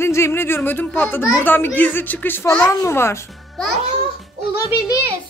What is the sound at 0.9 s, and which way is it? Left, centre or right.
Speech, left.